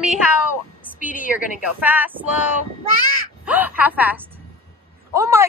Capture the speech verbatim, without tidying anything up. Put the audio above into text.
Me how speedy you're gonna go. Fast, slow. How fast? Oh my.